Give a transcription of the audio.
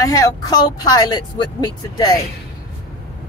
I have co-pilots with me today.